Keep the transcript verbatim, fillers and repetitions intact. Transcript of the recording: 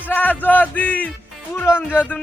আশা যদি পূরণ যদি।